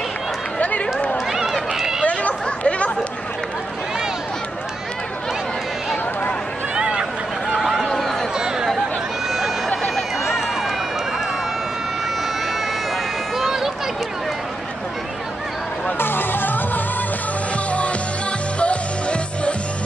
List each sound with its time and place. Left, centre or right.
0.6 s run: left
1.1 s run: centre
2.0 s chatter: left
6.7 s a sound: centre
7.6 s run: centre
8.4 s a sound: centre
13.4 s a sound: centre
16.0 s music: left
17.6 s music: left